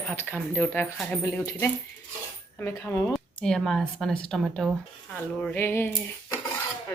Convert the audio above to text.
ভাত খাম। দেউতাই খাই মেলি উঠিলে আমি খাম আৰু। এয়া মাছ বনাইছোঁ টমেট' আলুৰে।